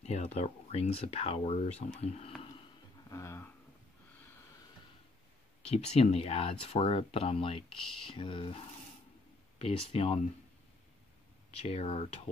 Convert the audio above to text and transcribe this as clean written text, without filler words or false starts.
Yeah, the Rings of Power or something. Keep seeing the ads for it, but I'm like, based on J.R.R.